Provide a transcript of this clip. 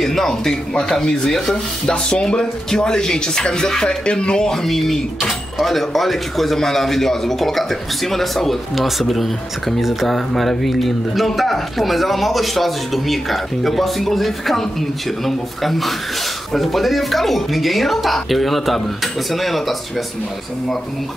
Não, tem uma camiseta da Sombra, que olha, gente, essa camiseta tá enorme em mim. Olha, olha que coisa maravilhosa. Eu vou colocar até por cima dessa outra. Nossa, Bruno, essa camisa tá maravilhinda. Não tá? Pô, mas ela é mó gostosa de dormir, cara. Entendi. Eu posso, inclusive, ficar nu. Mentira, não vou ficar nu. Mas eu poderia ficar nu. Ninguém ia notar. Eu ia notar, Bruno. Você não ia notar se tivesse nu. Você não nota nunca.